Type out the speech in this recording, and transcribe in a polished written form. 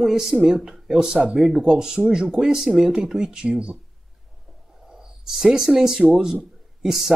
Conhecimento é o saber do qual surge o conhecimento intuitivo. Sê silencioso e